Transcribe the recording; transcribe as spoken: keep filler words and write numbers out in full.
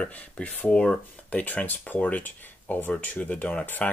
Before they transport it over to the donut factory.